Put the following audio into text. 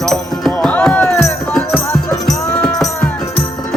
সম্ভব।